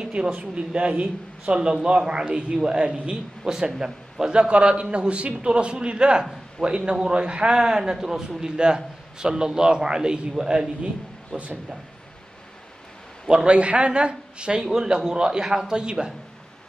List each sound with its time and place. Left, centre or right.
0.0 s speech: right
1.4 s a man's voice: right
11.3 s speech: centre
13.3 s a man's voice: right
14.7 s a man's voice: centre